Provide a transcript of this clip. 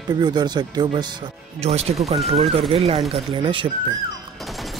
पे भी उतर सकते हो, बस जॉयस्टिक को कंट्रोल करके लैंड कर लेना शिप पे।